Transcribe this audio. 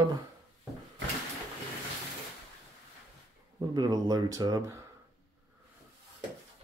A little bit of a low tub.